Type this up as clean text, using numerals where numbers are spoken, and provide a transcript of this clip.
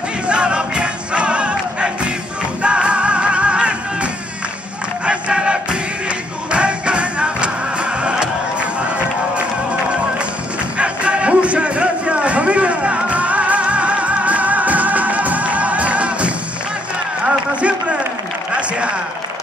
Y solo pienso en disfrutar. Es el espíritu del carnaval. Muchas gracias, familia. Hasta siempre. Gracias.